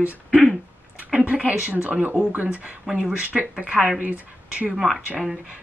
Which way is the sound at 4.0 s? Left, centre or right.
Right.